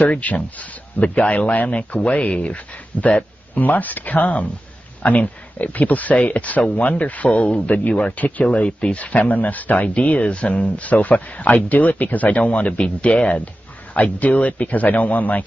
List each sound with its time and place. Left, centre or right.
0.0 s speech: left